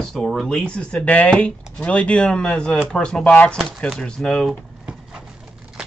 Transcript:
Store releases today. Really doing them as personal boxes because there's no